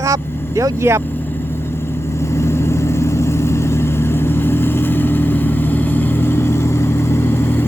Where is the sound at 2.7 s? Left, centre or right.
Left.